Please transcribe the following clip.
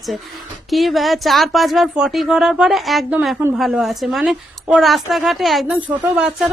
কি 4-5 বার পটি করার পরে একদম এখন ভালো আছে। মানে ও রাস্তাঘাটে একদম ছোট বাচ্চারা।